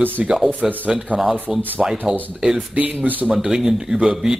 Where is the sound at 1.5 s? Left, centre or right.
Centre.